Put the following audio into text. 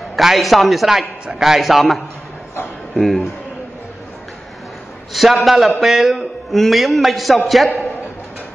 ក្អែកសំជាស្ដេច ក្អែកសំណា។ ស្រាប់ដល់ពេលមៀមមិនសុខចិត្ត។